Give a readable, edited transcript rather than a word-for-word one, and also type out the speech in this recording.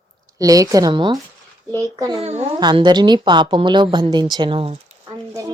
లేఖనము లేఖనము అందరినీ పాపములో బంధించెను. అందరి.